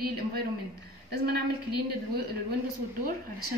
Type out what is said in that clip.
لل environment. لازم أنا اعمل clean لل windows وال door علشان.